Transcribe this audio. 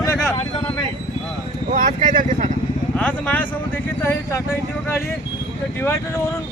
हो, आज काय झालं ते सांगा. आज माझ्यासमोर देखील आहे टाटा इंडिगो गाडी त्या डिवायडरवरून.